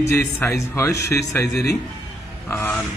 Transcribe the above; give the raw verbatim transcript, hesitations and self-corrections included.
যে সাইজ হয় সেই সাইজেরই। আর।